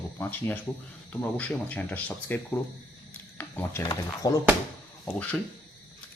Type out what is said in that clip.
5 নিয়ে আসবো। তোমরা অবশ্যই আমার চ্যানেলটা সাবস্ক্রাইব করো, আমার চ্যানেলটাকে ফলো করো অবশ্যই।